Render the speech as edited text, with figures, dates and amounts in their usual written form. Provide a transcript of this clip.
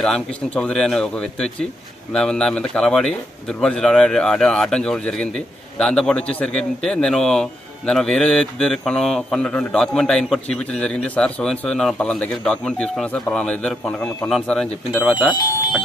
రామకృష్ణ చౌదరి అనే ఒక వ్యక్తి వచ్చి నా మీద కలబడి దుర్బల ఆడడం జరిగింది. దాంతోపాటు వచ్చేసరికి ఏంటంటే నేను వేరే దగ్గర కొన్నటువంటి డాక్యుమెంట్ ఆయన కూడా చూపించడం జరిగింది. Sir, so and so నేను పలానా దగ్గర డాక్యుమెంట్ తీసుకున్నాను సార్, పలానా దగ్గర కొన్నాను సార్ అని చెప్పిన తర్వాత.